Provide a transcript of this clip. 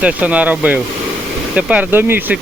Що наробив. Тепер до Міші.